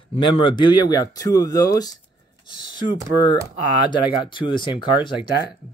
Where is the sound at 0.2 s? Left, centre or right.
Left.